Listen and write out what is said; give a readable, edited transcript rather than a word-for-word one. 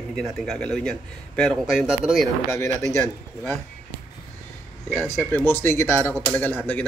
Hindi natin gagalawin yan. Pero kung kayong tatanungin, anong gagawin natin dyan? Di ba? Yeah, siyempre, mostly yung gitara ko talaga lahat na